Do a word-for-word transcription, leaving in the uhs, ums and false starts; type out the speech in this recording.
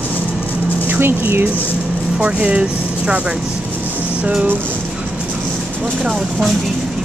Twinkies for his strawberries. So look at all the corned beef.